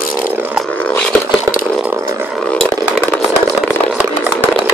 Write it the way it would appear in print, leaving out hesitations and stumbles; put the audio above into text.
Successful tax business.